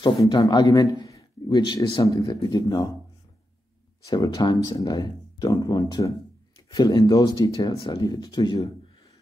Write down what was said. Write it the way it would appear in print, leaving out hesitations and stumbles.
Stopping time argument, which is something that we did now several times, and I don't want to fill in those details. I'll leave it to you.